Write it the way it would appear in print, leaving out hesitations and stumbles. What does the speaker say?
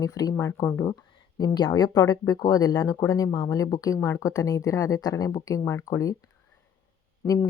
Free ಮಾಡಿಕೊಂಡು ನಿಮ್ಗೆ ಯಾವ್ಯಾವ ಪ್ರಾಡಕ್ಟ್ ಬೇಕೋ ಅದೆಲ್ಲನೂ ಕೂಡ ನೀವು ಮಾಮೂಲಿ ಬುಕ್ಕಿಂಗ್ ಮಾಡ್ಕೋತಾನೆ ಇದ್ದೀರಾ, ಅದೇ ಥರನೇ ಬುಕ್ಕಿಂಗ್ ಮಾಡ್ಕೊಳ್ಳಿ. ನಿಮ್ಗೆ.